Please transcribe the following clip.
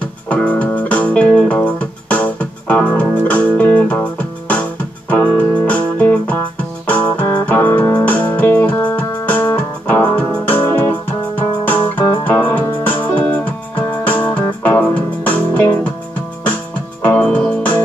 (no speech)